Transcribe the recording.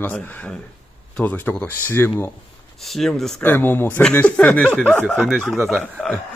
ます。どうぞ一言 CM を。 CM ですか。もう宣伝してですよ。宣伝してください。